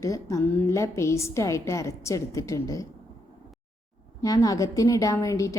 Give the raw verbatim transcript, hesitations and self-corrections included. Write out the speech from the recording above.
നല്ല പേസ്റ്റായിട്ട് അരച്ചെടുത്തിട്ടുണ്ട്. ഞാൻ നഖത്തിനിടാൻ വേണ്ടിയിട്ട്.